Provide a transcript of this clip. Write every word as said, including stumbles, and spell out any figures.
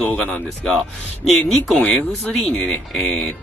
動画なんですが、ニコンエフスリーにね、えー、